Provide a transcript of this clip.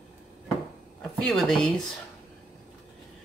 A few of these.